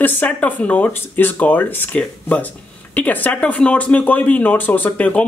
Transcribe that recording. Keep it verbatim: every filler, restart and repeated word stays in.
The set of notes is called scale, बस, ठीक है। Set of notes में कोई भी नोट्स हो सकते हैं।